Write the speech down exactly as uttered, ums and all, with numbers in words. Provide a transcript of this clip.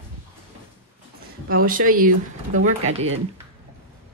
But I will show you the work I did.